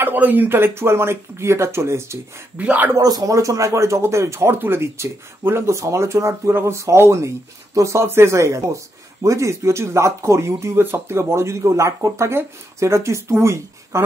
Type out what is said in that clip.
বড় ইন্টালেকচুয়াল মানে ক্রিয়েটার চলে এসছে, বিরাট বড় সমালোচনার একবারে জগতে ঝড় তুলে দিচ্ছে। বললাম তো সমালোচনার তুই এরকম সও নেই, তোর সব শেষ হয়ে গেছে, বুঝেছিস? তুই হচ্ছিস লাতখোর, ইউটিউবের সব থেকে বড় যদি কেউ লাটখোর থাকে সেটা হচ্ছিস তুই। কারণ